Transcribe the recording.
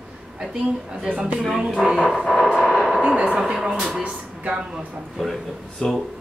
I think there's something wrong with this gum or something. Correct. So.